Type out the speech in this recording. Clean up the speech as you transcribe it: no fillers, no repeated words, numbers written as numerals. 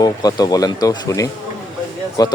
কত বলেন তো শুনি, কত?